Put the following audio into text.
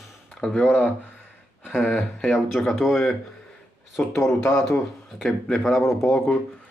Alberola è un giocatore sottovalutato, che ne parlavano poco.